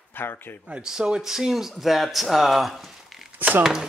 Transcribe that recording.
power cable. All right, so it seems that some